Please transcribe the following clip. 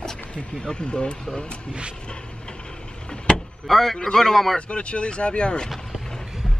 Can you open door, so. All right, we're going to Walmart. Let's go to Chili's happy hour.